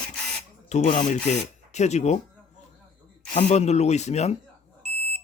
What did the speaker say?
두 번 하면 이렇게 켜지고, 한 번 누르고 있으면.